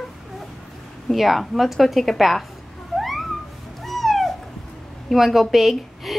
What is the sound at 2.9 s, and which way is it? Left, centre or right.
Cat, centre.